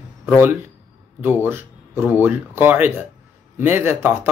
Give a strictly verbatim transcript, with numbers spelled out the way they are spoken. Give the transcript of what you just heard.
Role دور، rule قاعدة. ماذا تعتقد؟